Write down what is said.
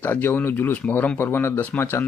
તાજિયાઓનું જુલુસ મહોરમ પર્વના 10મા ચાંદ.